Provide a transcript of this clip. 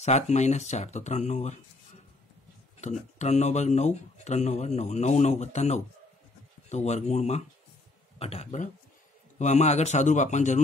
7 minus 4 તો 3નો વર્ગ, તો 3નો વર્ગ 9, 3નો વર્ગ 9, 9 9 વત્તા 9 તો વર્ગમૂળમાં 18, બરાબર. હવે આમાં આગળ સાદુરૂપ આપવાની જરૂર.